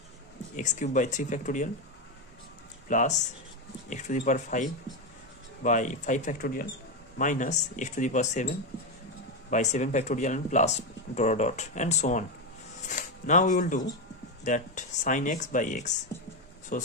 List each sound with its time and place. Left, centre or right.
0.6 s speech: left
2.9 s speech: left
12.8 s music: left
14.4 s speech: left